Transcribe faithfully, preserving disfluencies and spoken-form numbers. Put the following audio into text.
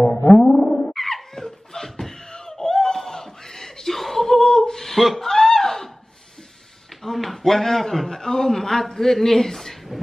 Oh, oh my What happened? God. Oh my goodness.